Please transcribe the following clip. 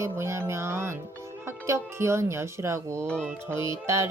뭐냐면 합격 기원 엿이라고 저희 딸.